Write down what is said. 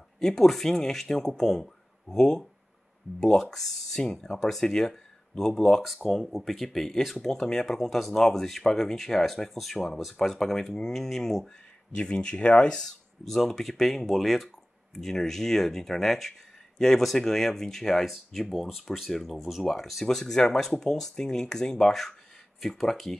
E por fim, a gente tem o cupom ROBLOX. Sim, é uma parceria do Roblox com o PicPay. Esse cupom também é para contas novas, ele te paga R$ 20. Como é que funciona? Você faz o pagamento mínimo de R$ 20 usando o PicPay, um boleto de energia, de internet, e aí você ganha R$ 20 de bônus por ser novo usuário. Se você quiser mais cupons, tem links aí embaixo. Fico por aqui.